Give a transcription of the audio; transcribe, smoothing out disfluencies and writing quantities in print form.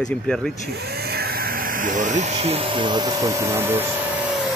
Siempre a Richie, viejo Richie, y nosotros continuamos.